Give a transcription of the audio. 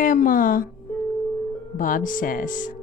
Grandma, Bob says.